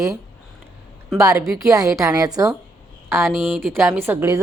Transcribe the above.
Barbecue आहे ठाण्याचं आणि तिथे आम्ही सगळेजण.